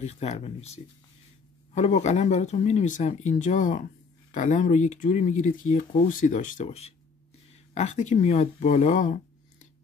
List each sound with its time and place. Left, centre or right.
0.0 s speech: left